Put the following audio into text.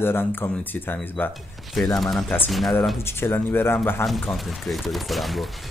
ندارن community تمیز و فعلا منم تصمیم ندارم هیچ clan ی برم و همین content creator ی خودم رو.